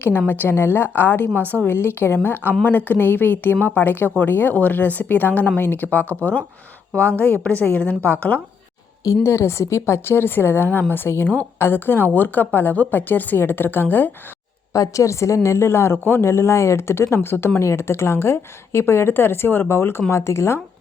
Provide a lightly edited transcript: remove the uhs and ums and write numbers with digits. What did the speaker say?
நம்ம சேனலில் ஆடி மாதம் வெள்ளிக்கிழமை அம்மனுக்கு நெய்வேத்தியமாக படைக்கக்கூடிய ஒரு ரெசிபி தாங்க நம்ம இன்றைக்கி பார்க்க போகிறோம். வாங்க எப்படி செய்கிறதுன்னு பார்க்கலாம். இந்த ரெசிபி பச்சரிசியில் தானே நம்ம செய்யணும். அதுக்கு நான் ஒரு கப் அளவு பச்சரிசி எடுத்திருக்கேங்க. பச்சரிசியில் நெல்லுலாம் இருக்கும். நெல்லுலாம் எடுத்துகிட்டு நம்ம சுத்தம் பண்ணி எடுத்துக்கலாங்க. இப்போ எடுத்த அரிசியை ஒரு பவுலுக்கு மாற்றிக்கலாம்.